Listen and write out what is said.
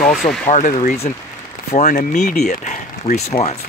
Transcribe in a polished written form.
Also part of the reason for an immediate response.